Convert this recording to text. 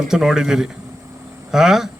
ಅಂತೂ ನೋಡಿದ್ದೀರಿ.